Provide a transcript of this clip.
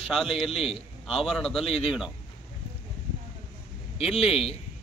ಶಾಲೆಯಲ್ಲಿ ಆವರಣದಲ್ಲಿ ಇದ್ದೀವಿ ನಾವು. ಇಲ್ಲಿ.